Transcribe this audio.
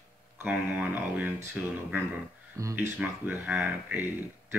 Going on all the way until November. Each month we'll have a